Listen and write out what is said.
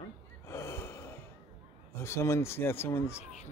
Oh, someone's.